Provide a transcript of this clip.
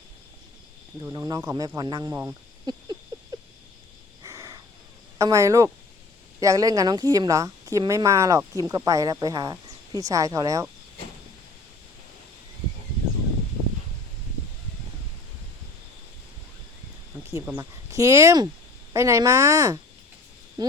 ดูน้องๆของแม่พรนั่งมอง ทำไมลูก อยากเล่นกับน้องครีมเหรอครีมไม่มาหรอกครีมก็ไปแล้วไปหาพี่ชายเขาแล้ว น้องครีมก็มาครีมไปไหนมา